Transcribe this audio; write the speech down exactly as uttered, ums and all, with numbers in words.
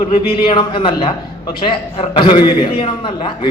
Reveal ചെയ്യണം എന്നല്ല, പക്ഷേ പക്ഷേ reveal ചെയ്യണം. ചെയ്യണം എന്നല്ല.